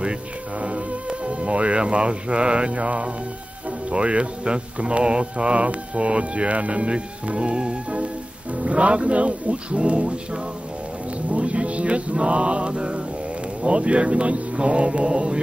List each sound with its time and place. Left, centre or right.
0.6 s speech: right
11.2 s mantra: right
13.6 s speech: right